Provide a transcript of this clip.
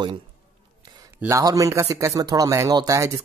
Lahore mint का सिक्का इसमें थोड़ा महंगा होता है, जिसका।